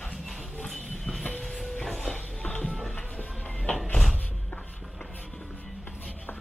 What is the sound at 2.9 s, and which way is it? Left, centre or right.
Music, left.